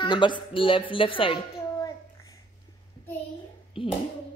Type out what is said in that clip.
Number left side.